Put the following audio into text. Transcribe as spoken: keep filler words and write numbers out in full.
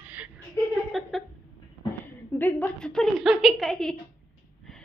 Big बॉसचा परिणाम आहे काही.